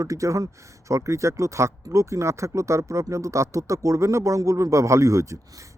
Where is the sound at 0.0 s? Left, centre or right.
Right.